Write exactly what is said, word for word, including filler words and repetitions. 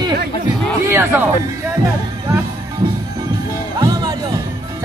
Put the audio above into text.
이어서.